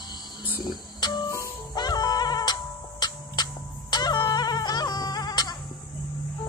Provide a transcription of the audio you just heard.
Let's see.